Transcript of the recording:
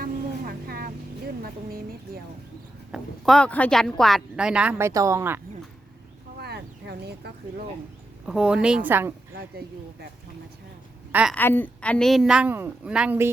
มุงหลังคายื่นมาตรงนี้นิดเดียว ก็ขยันกวาดหน่อยนะใบตองอ่ะ เพราะว่าแถวนี้ก็คือโล่ง โหนิ่งสั่ง เราจะอยู่แบบธรรมชาติ อ่ะอันนี้นั่งนั่งดี